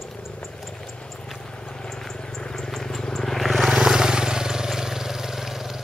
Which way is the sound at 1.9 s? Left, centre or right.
Centre.